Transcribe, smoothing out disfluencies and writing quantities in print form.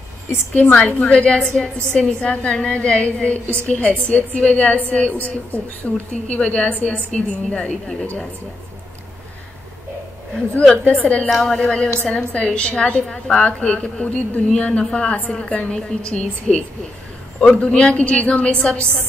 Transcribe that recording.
इसके माल की वजह से उससे निकाह करना जायज़ है, उसकी हैसियत की वजह से, उसकी खूबसूरती की वजह से, इसकी दीनदारी की वजह से। हुज़ूर अक़दस सल्लल्लाहु अलैहि वसल्लम का इरशाद पाक है कि पूरी दुनिया नफ़ा हासिल करने की चीज़ है और दुनिया की चीज़ों में सब।